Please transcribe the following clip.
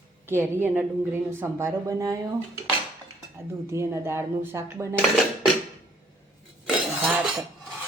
કેરી અને ડુંગળીનો સંભારો બનાવ્યો. આ દૂધી અને દાળનું શાક બનાવ્યું. ભાત.